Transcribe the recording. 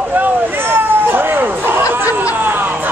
2.